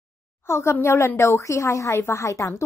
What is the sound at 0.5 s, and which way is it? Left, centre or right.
A woman's voice, left.